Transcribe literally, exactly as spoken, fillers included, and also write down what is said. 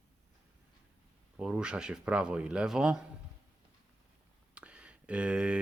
Porusza się w prawo i lewo.